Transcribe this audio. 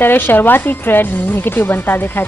ત્યારે શરૂઆતી trade negative બનતા દેખાય.